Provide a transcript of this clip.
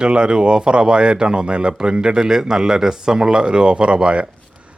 ഒരു ഓഫർ അബായായിട്ടാണ് വന്നത്. പ്രിന്റഡിൽ നല്ല രസമുള്ള ഒരു ഓഫർ അബായ.